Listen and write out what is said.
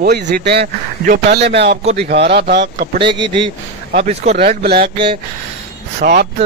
वही सीटें जो पहले मैं आपको दिखा रहा था कपड़े की थी, अब इसको रेड ब्लैक के साथ।